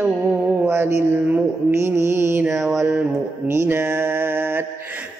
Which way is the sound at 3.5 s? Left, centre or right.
Right.